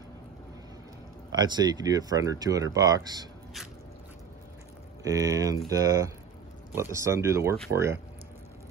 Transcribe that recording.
I'd say you could do it for under 200 bucks and let the sun do the work for you.